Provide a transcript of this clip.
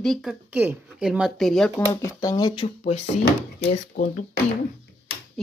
Indica que el material con el que están hechos pues sí es conductivo.